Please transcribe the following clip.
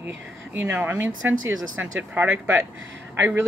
You know, I mean, Scentsy is a scented product, but I really